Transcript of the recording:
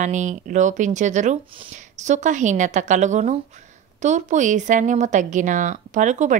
లోపించెదరు. సుఖహీనత కలుగును. తూర్పు ఈశాన్యము తగ్గిన పలుకుబడి.